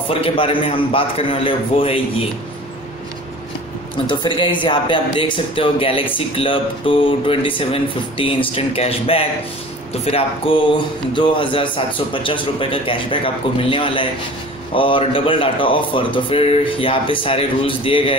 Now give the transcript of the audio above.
Offer के बारे में हम बात करने वाले हैं वो है ये। तो फिर गाइस यहाँ पे आप देख सकते हो Galaxy Club 22750 instant cashback. तो फिर आपको 2750 रुपये का कैशबैक आपको मिलने वाला है और double data offer. तो फिर यहाँ पे सारे रूल्स दिए गए।